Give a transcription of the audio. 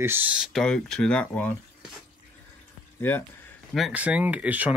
Stoked with that one. Yeah. Next thing is trying